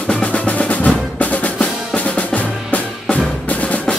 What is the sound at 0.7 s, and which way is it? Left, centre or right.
Music, left.